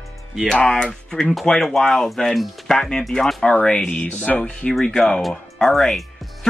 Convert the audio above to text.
Yeah. In quite a while than Batman Beyond. Alrighty, so here we go. Alright.